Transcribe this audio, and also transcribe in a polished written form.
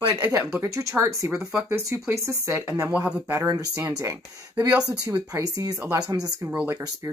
But again, look at your chart, see where the fuck those two places sit, and then we'll have a better understanding. Maybe also too with Pisces, a lot of times this can rule like our spiritual